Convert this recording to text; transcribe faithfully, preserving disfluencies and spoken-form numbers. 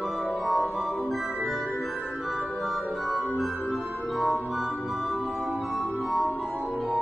(no speech)